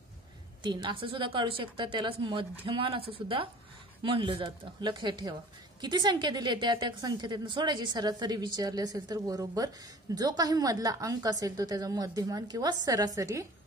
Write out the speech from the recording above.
3 असं सुद्धा काढू शकता. त्यालाच मध्यमान असं सुद्धा म्हणलं जातं. लक्षात ठेवा, किती संख्या दिली त्या त्या संख्या त्यातनं सोडायची. सरासरी विचारली असेल तर बरोबर जो काही मधला अंक असेल तो त्याचा मध्यमान किंवा सरासरी.